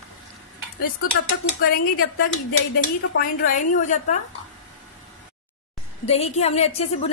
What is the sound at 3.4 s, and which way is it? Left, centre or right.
Speech, left.